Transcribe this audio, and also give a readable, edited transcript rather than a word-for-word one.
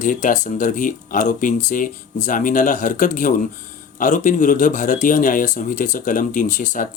त्या संदर्भी आरोपींचे जामिनाला हरकत घेऊन आरोपींविरुद्ध भारतीय न्याय संहितेचं कलम 307.